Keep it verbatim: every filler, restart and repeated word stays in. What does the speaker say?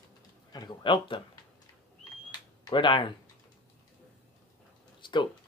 I gotta go help them. Gridiron. Let's go.